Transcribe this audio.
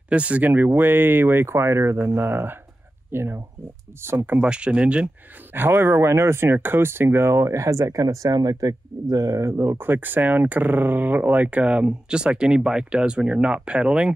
This is going to be way, way quieter than, you know, some combustion engine. However, what I noticed when you're coasting though, it has that kind of sound, like the little click sound, like just like any bike does when you're not pedaling.